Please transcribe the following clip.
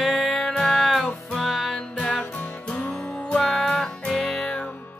And I'll find out who I am.